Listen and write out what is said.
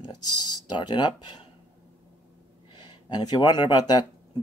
Let's start it up. And if you wonder about that